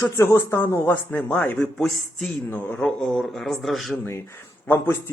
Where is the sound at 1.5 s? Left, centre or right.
Centre.